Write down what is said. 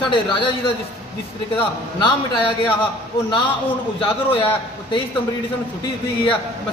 साढ़े राजा जी दा जिस तरीके दा नाम मिटाया गेआ हा, ओह् नांऽ हून उजागर होया ऐ। ओह् 23 सितंबर गी जेह्ड़ी सानूं छुट्टी दित्ती गेई ऐ। में